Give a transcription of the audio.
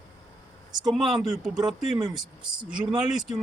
З командою, побратимів, журналістів.